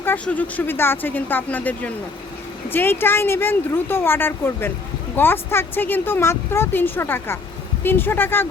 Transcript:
সুযোগ সুবিধা আছে কিন্তু আপনাদের জন্য। যেইটাই নেবেন দ্রুত অর্ডার করবেন। গজ থাকছে কিন্তু মাত্র 300 টাকা, 300 টাকা।